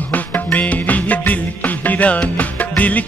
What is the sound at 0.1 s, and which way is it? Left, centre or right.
Music, left.